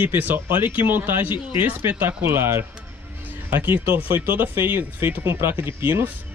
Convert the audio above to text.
E pessoal, olha que montagem espetacular. Aqui foi toda feito com placa de pinus.